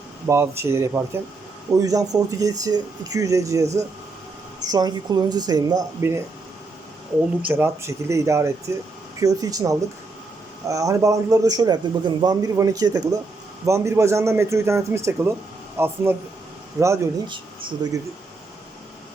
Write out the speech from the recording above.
Bazı şeyleri yaparken. O yüzden FortiGate 200 cihazı şu anki kullanıcı sayımda beni oldukça rahat bir şekilde idare etti. POC için aldık. Hani bağlantıları da şöyle yaptık. Bakın WAN 1 WAN 2'ye takılı. WAN 1 bacağında Metro internetimiz takılı. Aslında Radio Link şurada.